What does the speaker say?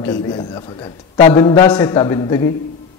कर दिया। इजाफा कर दिया। ताबिंदा से ताबिंदगी।